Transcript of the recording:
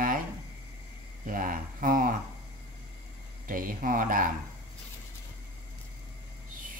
Là ho, trị ho đàm.